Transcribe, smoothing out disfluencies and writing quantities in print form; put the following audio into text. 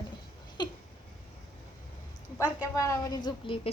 बारक्या बाळावर झोपली.